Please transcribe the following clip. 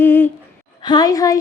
Hi hi.